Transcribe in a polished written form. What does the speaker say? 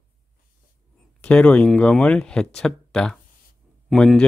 개로 임금을 해쳤다. 먼저.